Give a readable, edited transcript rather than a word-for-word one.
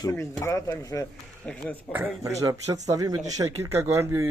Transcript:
Mieć dwa, także spokojnie. Także przedstawimy dzisiaj kilka gołębi.